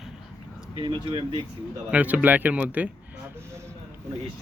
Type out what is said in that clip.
এটা হচ্ছে ব্ল্যাকের মধ্যে।